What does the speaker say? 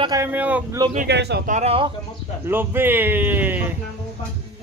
Kayo may og lubi guys, oh. Tara oh. Lubi.